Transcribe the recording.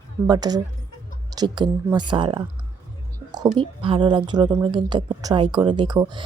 Butter chicken মশালা। খুবই ভালো লাগছিলো, তোমরা কিন্তু একবার ট্রাই করে দেখো।